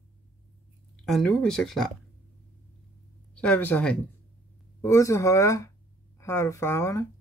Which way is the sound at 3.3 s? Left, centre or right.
Centre.